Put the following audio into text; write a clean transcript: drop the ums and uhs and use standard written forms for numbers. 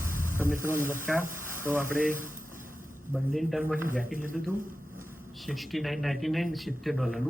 તો મિત્રો, નમસ્કાર. તો આપણે બર્લિંગ્ટનમાંથી જેકેટ લીધું હતું 69.99, 70 ડોલરનું.